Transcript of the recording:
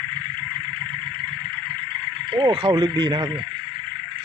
โอ้ เข้าลึกดีนะครับเนี่ย